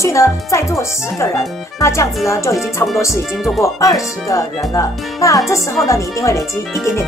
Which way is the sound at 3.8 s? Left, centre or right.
Left.